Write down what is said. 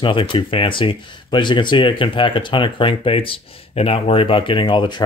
Nothing too fancy, but as you can see, I can pack a ton of crankbaits and not worry about getting all the